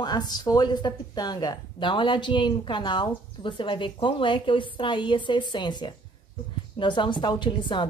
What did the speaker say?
As folhas da pitanga. Dá uma olhadinha aí no canal que você vai ver como é que eu extraí essa essência. Nós vamos estar utilizando.